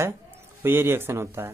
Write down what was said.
है वो ये रिएक्शन होता है।